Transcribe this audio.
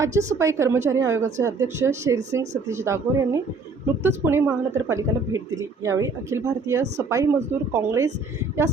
राज्य सफाई कर्मचारी आयोगाचे अध्यक्ष शेरसिंग सतीश डागोर यांनी नुकतंच पुणे महानगरपालिकेला भेट दिली. यावेळी अखिल भारतीय सफाई मजदूर काँग्रेस या.